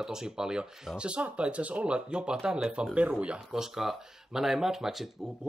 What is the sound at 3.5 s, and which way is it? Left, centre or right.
Speech, centre.